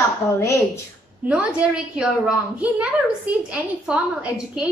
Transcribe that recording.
College. No, Derek, you're wrong. He never received any formal education.